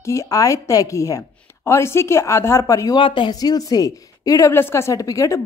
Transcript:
की आय तय की है और इसी के आधार पर युवा तहसील से EWS का सर्टिफिकेट।